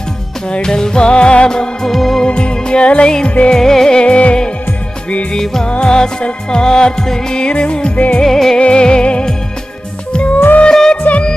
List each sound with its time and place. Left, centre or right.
0.5 s music: centre
2.2 s music: left
4.0 s music: left
5.3 s music: centre
5.7 s music: left
8.2 s music: centre
8.5 s music: left
10.7 s music: centre
11.0 s music: left